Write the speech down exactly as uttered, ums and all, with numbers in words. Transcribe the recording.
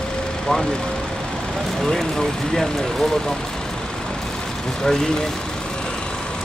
Пам'ять невинно убієнних голодом в Україні.